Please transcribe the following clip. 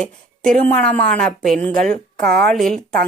திருமணமான பெண்கள் காலில்.